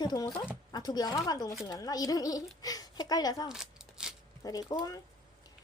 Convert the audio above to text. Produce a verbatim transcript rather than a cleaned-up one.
도무송? 아, 두 영화관 도무송이었나? 이름이 헷갈려서. 그리고.